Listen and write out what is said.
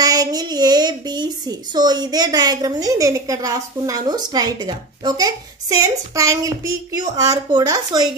Triangle ABC. So ఇదే diagram ని నేను ఇక్కడ రాసుకున్నాను స్ట్రైట్ గా. Okay, same triangle PQR కూడా. సో.